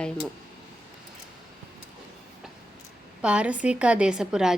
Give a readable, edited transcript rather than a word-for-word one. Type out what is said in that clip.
పారసీక దేశపు రాజు.